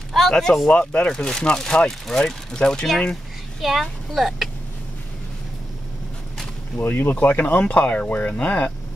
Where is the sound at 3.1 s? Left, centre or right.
Centre.